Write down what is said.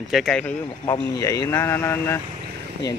Chơi cây phải biết một bông như vậy nó.